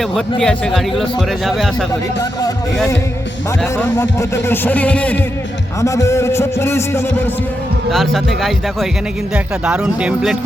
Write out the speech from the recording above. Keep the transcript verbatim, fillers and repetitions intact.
ভর্তি আছে, গাড়িগুলো সরে যাবে আশা করি, ঠিক আছে? দেখো। মধ্য থেকে সরিয়ে নিন আমাদের ছত্রিশতম বর্ষীয়। তার সাথে গাইজ দেখো, এখানে কিন্তু একটা দারুণ টেমপ্লেট।